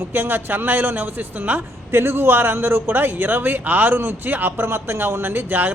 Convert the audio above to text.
ముఖ్యంగా చెన్నైలో నివసిస్తున్న తెలుగు వారందరూ కూడా 26 నుంచి అప్రమత్తంగా ఉండండి, జాగ్రత్త.